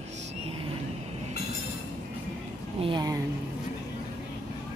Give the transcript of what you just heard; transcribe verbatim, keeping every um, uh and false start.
Ayan. Ayan.